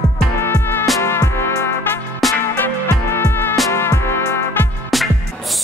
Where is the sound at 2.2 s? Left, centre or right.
Centre.